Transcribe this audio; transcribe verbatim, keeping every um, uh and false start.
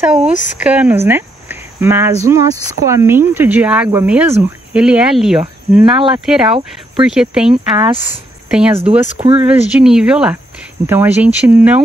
Os canos, né? Mas o nosso escoamento de água mesmo, ele é ali, ó, na lateral, porque tem as, tem as duas curvas de nível lá. Então a gente não